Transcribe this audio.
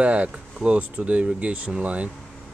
Back close to the irrigation line.